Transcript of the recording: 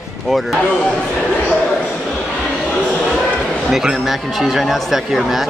Order. Making a mac and cheese right now, stack your mac.